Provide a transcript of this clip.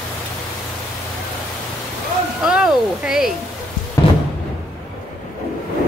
Oh, hey.